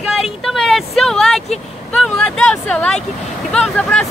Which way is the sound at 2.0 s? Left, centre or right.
Centre.